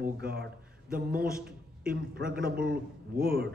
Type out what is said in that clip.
O God, the most impregnable word.